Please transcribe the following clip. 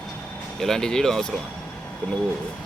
ఇలాంటివి చేయడం అవసరమా? ఇప్పుడు నువ్వు?